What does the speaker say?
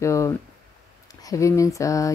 So heavy means.